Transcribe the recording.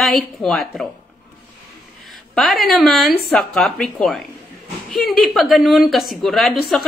4. Para naman sa Capricorn, hindi pa ganun kasigurado sa